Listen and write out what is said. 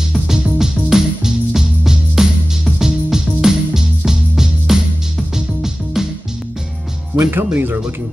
When companies are looking